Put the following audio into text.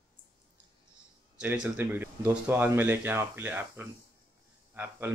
चलिए चलते हैं वीडियो। दोस्तों आज मैं लेके आया हूँ आपके लिए एप्पल।